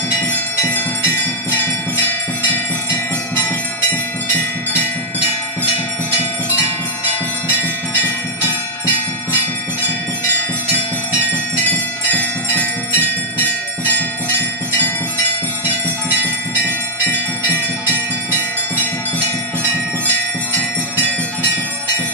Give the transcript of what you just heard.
(no speech)